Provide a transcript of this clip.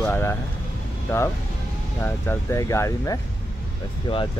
आ रहा है। तब चलते हैं गाड़ी में, उसके बाद।